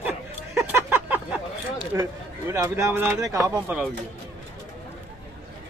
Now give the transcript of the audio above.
ඌට අපි තාම දාලා තියෙන්නේ කාපම් පරව් කියලා.